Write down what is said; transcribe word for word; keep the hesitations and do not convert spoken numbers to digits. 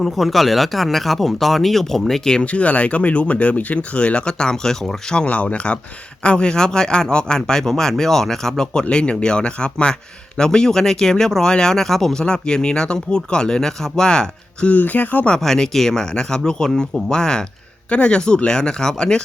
ทุกคนก่อนเลยแล้วกันนะครับผมตอนนี้อยู่ผมในเกมชื่ออะไรก็ไม่รู้เหมือนเดิมอีกเช่นเคย แล้วก็ตามเคยของช่องเรานะครับเอาโอเคครับใครอ่านออกอ่านไปผมอ่านไม่ออกนะครับเรากดเล่นอย่างเดียวนะครับมาเราไม่อยู่กันในเกมเรียบร้อยแล้วนะครับผมสำหรับเกมนี้นะต้องพูดก่อนเลยนะครับว่าคือแค่เข้ามาภายในเกมอะนะครับทุกคนผมว่าก็น่าจะสุดแล้วนะครับอันนี้